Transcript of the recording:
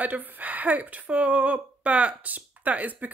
I'd have hoped for, but that is because